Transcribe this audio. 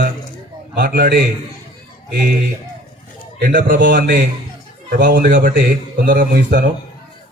మాట్లాడి ఈ ఎండ ప్రభావం ఉంది కాబట్టి తొందరగా ముగిస్తాను.